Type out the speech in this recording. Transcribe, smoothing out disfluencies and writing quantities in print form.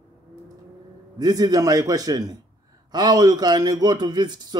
This is my question. How you can go to visit?